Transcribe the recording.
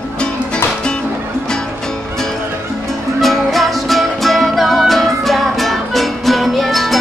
Murarz wielkie domy stawia, by nie mieszkać.